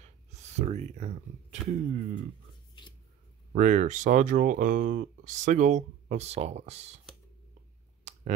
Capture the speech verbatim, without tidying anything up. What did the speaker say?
Three and two. Rare Sigil of Sigil of Solace.